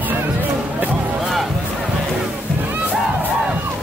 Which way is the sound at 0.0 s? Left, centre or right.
Right.